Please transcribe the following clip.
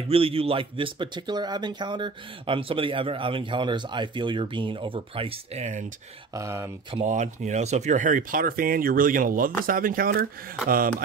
I really do like this particular advent calendar. Some of the other advent calendars, I feel you're being overpriced and come on, you know. So if you're a Harry Potter fan, you're really going to love this advent calendar.